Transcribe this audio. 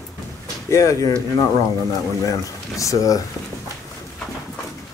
Yeah, you're not wrong on that one, man. It's